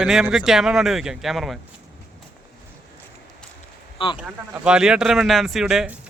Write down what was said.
പിന്നെ നമുക്ക് ക്യാമറമാൻ ചോദിക്കാം. ക്യാമറമാൻ. അപ്പോൾ അലിയേട്ടൻ നാൻസിയുടെ.